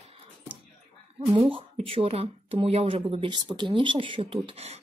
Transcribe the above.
Мух учора, тому я вже буду більш спокійніша, що тут.